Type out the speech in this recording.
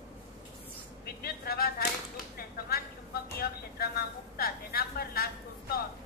વિદ્યુત પ્રવાહ ધારિત લૂપને સમાન ચુંબકીય ક્ષેત્રમાં મૂકતા તેના પર લાગતું ટોર્ક.